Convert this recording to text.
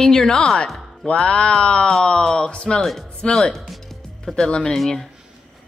You're not. Wow. Smell it. Smell it. Put that lemon in you.